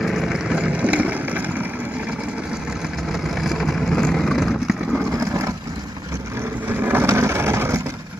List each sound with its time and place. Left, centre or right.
0.0 s vehicle: centre; by 1.7 s right
3.1 s vehicle: centre
6.7 s vehicle: right